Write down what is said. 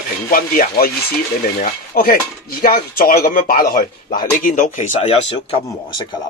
平均啲啊！我意思你明唔明啊？OK，而家再咁樣擺落去，嗱，你見到其實係有少少金黃色㗎啦。